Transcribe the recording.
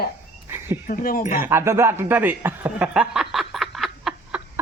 అద్దదు అట్టుంటది.